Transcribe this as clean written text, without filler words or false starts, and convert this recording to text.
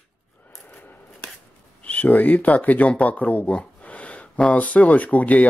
Все, и так идем по кругу. Ссылочку, где я